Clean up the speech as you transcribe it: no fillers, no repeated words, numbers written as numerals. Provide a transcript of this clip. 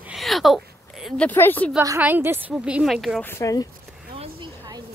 Oh, the person behind this will be my girlfriend. No one's behind.